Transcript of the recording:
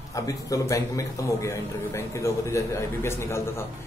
अभी तो चलो बैंक में खत्म हो गया इंटरव्यू, बैंक के जॉब होती जैसे IBPS निकालता था।